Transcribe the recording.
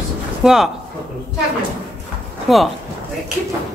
What? Tanya. What?